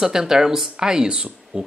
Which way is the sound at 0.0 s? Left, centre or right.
Centre.